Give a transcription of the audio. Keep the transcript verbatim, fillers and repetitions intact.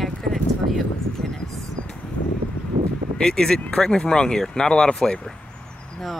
I couldn't tell you it was Guinness. Is it, correct me if I'm wrong here, not a lot of flavor? No.